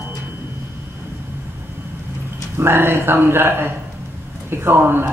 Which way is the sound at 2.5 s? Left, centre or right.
Right.